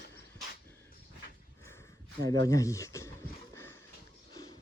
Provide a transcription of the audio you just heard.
ใหญ่แล้วใหญ่อีก